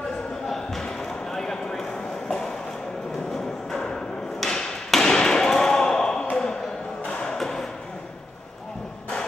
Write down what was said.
Now you got three.